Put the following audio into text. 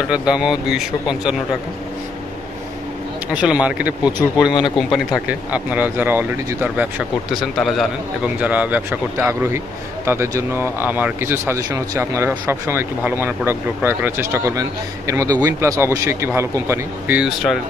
এটার দামও 255 টাকা। আসলে মার্কেটে প্রচুর পরিমাণে কোম্পানি থাকে, আপনারা যারা অলরেডি জুতার ব্যবসা করতেছেন তারা জানেন, এবং যারা ব্যবসা করতে আগ্রহী তাদের জন্য আমার কিছু সাজেশন হচ্ছে আপনারা সবসময় একটু ভালো মানের প্রোডাক্টগুলো ক্রয় করার চেষ্টা করবেন। এর মধ্যে উইন প্লাস অবশ্যই একটি ভালো কোম্পানি, পিউ স্টার।